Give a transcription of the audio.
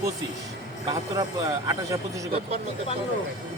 25, 72 আর 28 আর 25 কত?